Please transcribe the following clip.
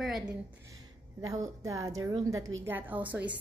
And then the room that we got also is